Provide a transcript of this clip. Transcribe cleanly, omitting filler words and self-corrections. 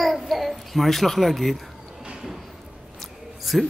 מה יש לך להגיד? זה.